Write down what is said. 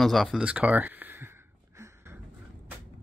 Off of this car.